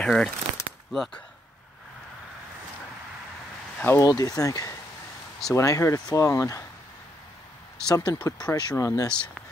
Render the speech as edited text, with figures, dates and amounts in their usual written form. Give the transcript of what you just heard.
Heard. Look. How old do you think? So when I heard it falling, something put pressure on this.